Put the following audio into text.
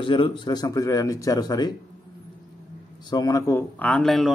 Selection procedure అని ఇచ్చారు. సరే, సో మనకు ఆన్లైన్లో.